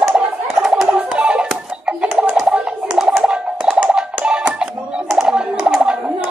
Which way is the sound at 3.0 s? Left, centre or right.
Centre.